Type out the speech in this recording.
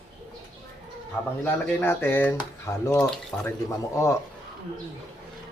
Habang nilalagay natin, halo para hindi mamuo.